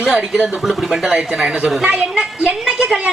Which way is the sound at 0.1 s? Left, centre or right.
Centre.